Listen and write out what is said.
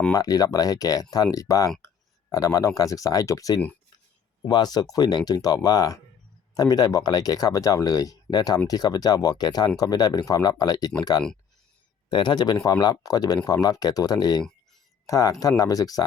รมะลี้ลับอะไรให้แก่ท่านอีกบ้าง อาตมาต้องการศึกษาให้จบสิ้น อุบาสกหุยเหนิงจึงตอบว่า ท่านไม่ได้บอกอะไรแก่ข้าพเจ้าเลย และธรรมที่ข้าพเจ้าบอกแก่ท่านก็ไม่ได้เป็นความลับอะไรอีกเหมือนกัน แต่ถ้าจะเป็นความลับก็จะเป็นความลับแก่ตัวท่านเอง ถ้าหากท่านนำไปศึกษา